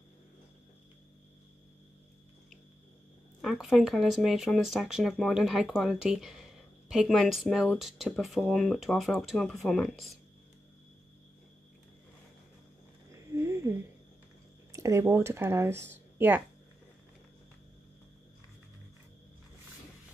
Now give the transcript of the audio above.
Aquafine colours made from a selection of modern high quality pigments milled to offer optimal performance. Are they watercolours? Yeah.